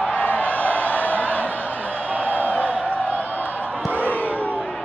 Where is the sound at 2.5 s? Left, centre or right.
Left.